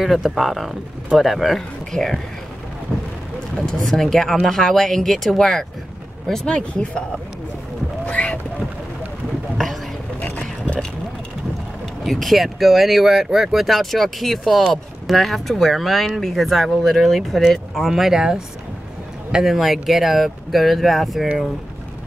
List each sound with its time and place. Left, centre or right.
0.0 s speech: centre
2.9 s a sound: centre
3.6 s speech: centre
6.4 s speech: centre
8.1 s boat: centre
12.0 s speech: centre